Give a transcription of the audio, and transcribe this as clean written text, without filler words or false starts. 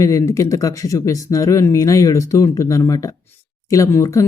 మీద ఎందుకు ఇంత కక్ష చూపిస్తున్నారు అని మీనా ఏడుస్తూ ఉంటుందన్నమాట. ఇలా మూర్ఖంగా.